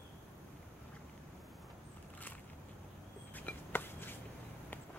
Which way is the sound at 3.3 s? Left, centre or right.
Left.